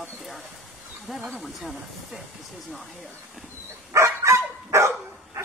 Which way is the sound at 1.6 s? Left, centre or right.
Centre.